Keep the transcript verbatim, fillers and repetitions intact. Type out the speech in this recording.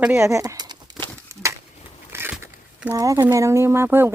ก็เรียกแท้ ลายแล้วค่ะแม่น้องนิวมาเพิ่ม